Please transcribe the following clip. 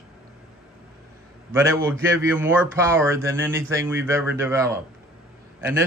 But it will give you more power than anything we've ever developed. And